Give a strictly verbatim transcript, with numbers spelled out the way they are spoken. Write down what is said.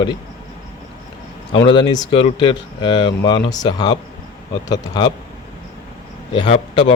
পারি। আমরা জানি স্কোয়ার রুটের মান হচ্ছে হাফ, অর্থাৎ হাফ। এই হাফটা।